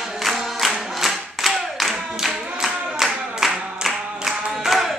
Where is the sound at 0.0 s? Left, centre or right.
Centre.